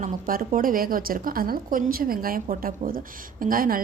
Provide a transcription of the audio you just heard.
நம்ம பருப்போடு வேக வச்சுருக்கோம், அதனால் கொஞ்சம் வெங்காயம் போட்டால் போதும். வெங்காயம் நல்லா.